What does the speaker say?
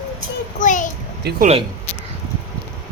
તીખું લાગ્યું.